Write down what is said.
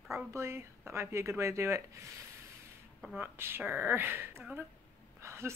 Probably. That might be a good way to do it. I'm not sure. I don't know. I'll just